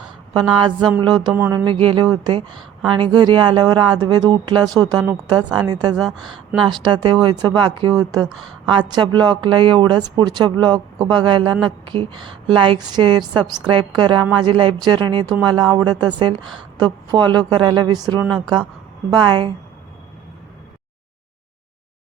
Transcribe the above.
पण आज जमलं होतं म्हणून मी गेले होते. आणि घरी आल्यावर अद्वैत उठलाच होता नुकताच आणि त्याचा नाश्ता ते व्हायचं बाकी होतं. आजच्या ब्लॉगला एवढंच. पुढच्या ब्लॉग बघायला नक्की like, share, subscribe करा. माझी लाईफ जर्नी तुम्हाला आवडत असेल तर फॉलो करायला विसरू नका. बाय.